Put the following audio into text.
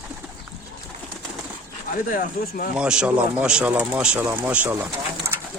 Ali de yaklaşma. Maşallah maşallah maşallah maşallah.